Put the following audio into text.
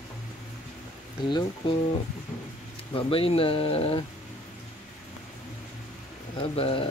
Hello po. Bye-bye na. Bye-bye.